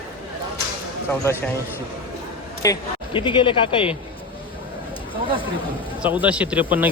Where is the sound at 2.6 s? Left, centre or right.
Centre.